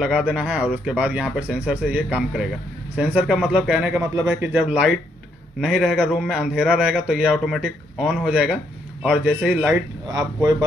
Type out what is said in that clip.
लगा देना है और उसके बाद यहाँ पर सेंसर से ये काम करेगा। सेंसर का मतलब, कहने का मतलब है कि जब लाइट नहीं रहेगा, रूम में अंधेरा रहेगा, तो ये ऑटोमेटिक ऑन हो जाएगा और जैसे ही लाइट आप कोई